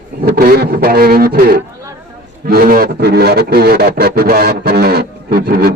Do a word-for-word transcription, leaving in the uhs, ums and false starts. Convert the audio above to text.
School స్థాయి నుంచి యూనివర్సిటీల వరకు కూడా ప్రతిభావంతుల్ని తీర్చిదిద్దే.